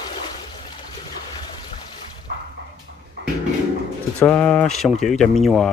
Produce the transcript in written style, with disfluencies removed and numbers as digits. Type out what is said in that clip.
Txhua xyoo ces wb cov me nyuam.